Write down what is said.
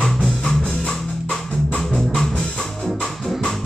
(no speech)